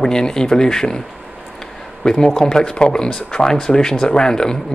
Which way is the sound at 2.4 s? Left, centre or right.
Left.